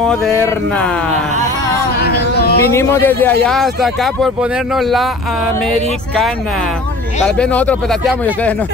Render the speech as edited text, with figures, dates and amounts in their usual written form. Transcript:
Moderna. Vinimos desde allá hasta acá por ponernos la americana. Tal vez nosotros petateamos y ustedes no.